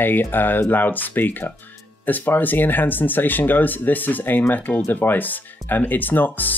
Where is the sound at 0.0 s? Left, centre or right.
Left.